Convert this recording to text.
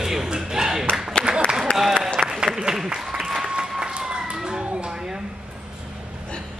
You. Thank you. Do you know who I am?